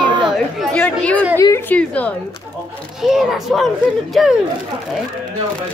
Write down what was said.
Though. You're on YouTube though. Yeah, that's what I'm gonna do. Okay.